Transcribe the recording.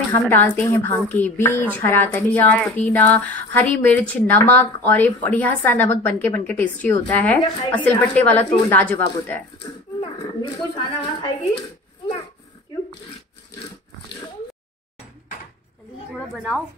हम डालते हैं भांग के बीज, हरा धनिया, पुदीना, हरी मिर्च, नमक और ये बढ़िया सा नमक बनके बनके टेस्टी होता है। और सिलबट्टे वाला तो लाजवाब होता है। खाना वाना खाएगी? क्यों? थोड़ा बनाओ।